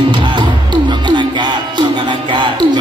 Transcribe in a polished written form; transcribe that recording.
Joga na cara, joga na cara.